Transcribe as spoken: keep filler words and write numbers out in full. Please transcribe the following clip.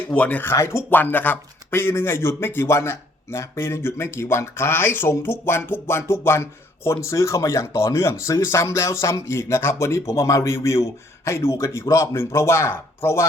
อั่วเนี่ยขายทุกวันนะครับ ปีหนึ่งอะหยุดไม่กี่วันนะนะปีหนึ่งหยุดไม่กี่วัน ขายส่งทุกวันทุกวันทุกวัน คนซื้อเข้ามาอย่างต่อเนื่อง ซื้อซ้ำแล้วซ้ำอีกนะครับ วันนี้ผมเอามารีวิวให้ดูกันอีกรอบหนึ่งเพราะว่าเพราะว่า